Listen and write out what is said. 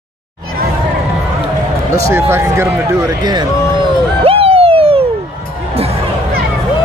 Let's see if I can get them to do it again. Woo!